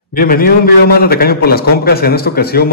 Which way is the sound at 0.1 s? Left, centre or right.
Left.